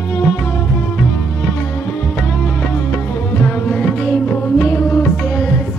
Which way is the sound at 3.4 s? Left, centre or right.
Centre.